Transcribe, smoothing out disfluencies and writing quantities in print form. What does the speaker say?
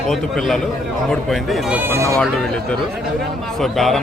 పోతు పిల్లలు అమ్ముడుపోయింది. ఇది కొన్న వాళ్ళు వీళ్ళిద్దరు. సో బేరం.